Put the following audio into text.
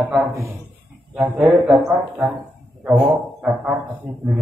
Datar sini. Yang cewek datar, yang cowok datar tapi.